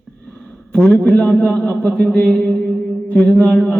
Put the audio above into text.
പുളിപ്പില്ലാത്ത അപ്പത്തിന്റെ തിരുനാൾ.